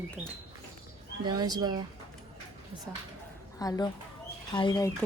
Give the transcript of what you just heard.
तर देवांश बघा कसा आलो. हाय काय.